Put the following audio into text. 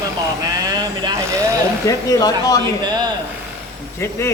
มาบอกนะ ไม่ได้เด้อ ผมเช็คนี่ร้อยก้อนนี่ เด้อ ผมเช็คดิ